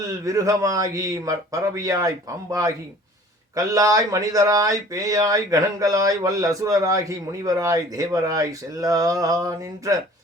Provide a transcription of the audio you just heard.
விருகமாகி பறவையாய் பாம்பாகி கல்லாய் மனிதராய் பேயாய் கணங்களாய் வல் அசுரராகி முனிவராய் தேவராய் செல்லா நின்ற.